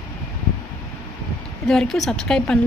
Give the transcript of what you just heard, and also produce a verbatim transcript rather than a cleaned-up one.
இது வரைக்கும் சப்ஸ்கிரைப் பண்ணல.